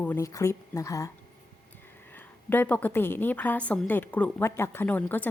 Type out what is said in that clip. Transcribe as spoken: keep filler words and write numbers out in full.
ในคลิปนะคะ โดยปกตินี่พระสมเด็จกรุวัดดักขนนก็จะ